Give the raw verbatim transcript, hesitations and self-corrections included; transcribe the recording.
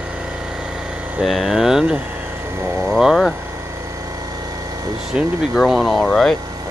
And some more. They seem to be growing all right.